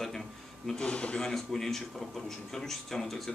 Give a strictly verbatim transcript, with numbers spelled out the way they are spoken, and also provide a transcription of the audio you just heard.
З метою запобігання скоєння інших правопорушень. Керуючись статтями тридцять.